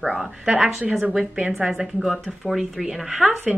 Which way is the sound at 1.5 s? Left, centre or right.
Centre.